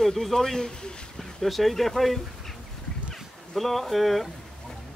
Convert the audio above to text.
Doza wî ya şehîdê xwe bila.